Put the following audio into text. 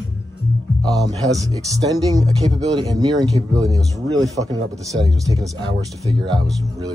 Has extending capability and mirroring capability. And it was really fucking it up with the settings. It was taking us hours to figure out. It was really,